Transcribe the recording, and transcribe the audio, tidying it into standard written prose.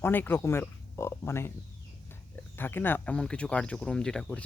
অনেক রকমের মানে থাকে না এমন কিছু কার্যক্রম যেটা করছে।